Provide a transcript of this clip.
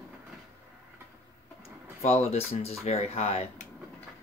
Follow distance is very high.